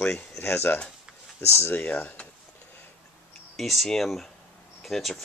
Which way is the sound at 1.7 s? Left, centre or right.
Left.